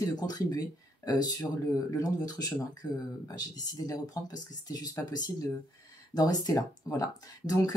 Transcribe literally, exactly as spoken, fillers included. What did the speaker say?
De contribuer euh, sur le, le long de votre chemin que bah, j'ai décidé de les reprendre parce que c'était juste pas possible de, d'en rester là. Voilà. Donc.